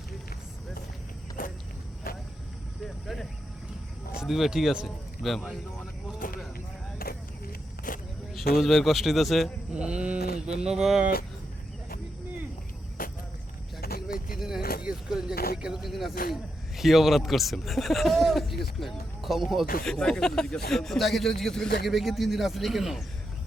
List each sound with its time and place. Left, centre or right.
2.8 s a sound: centre
4.1 s speech: centre
5.2 s speech: centre
8.3 s speech: centre
9.7 s mantra: centre
14.3 s mantra: centre
15.9 s speech: centre
19.8 s speech: centre
21.8 s speech: centre